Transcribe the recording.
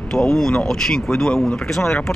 1 o 5-2-1, perché sono dei rapporti.